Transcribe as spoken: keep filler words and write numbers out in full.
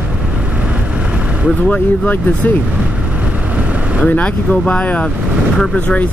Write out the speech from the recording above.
With what you'd like to see. I mean, I could go buy a Purpose Race.